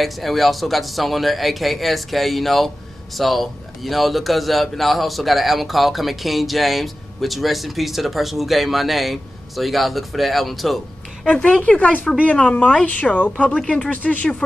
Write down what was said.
And we also got the song on there, AKSK, you know. So, you know, look us up. And I also got an album called Coming King James, which rest in peace to the person who gave my name. So you gotta look for that album too. And thank you guys for being on my show, Public Interest Issue.